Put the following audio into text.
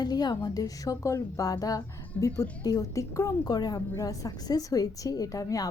আমাদের সকল বাধা বিপত্তি অতিক্রম করে আমরা সাকসেস হয়েছি, এটা আমি।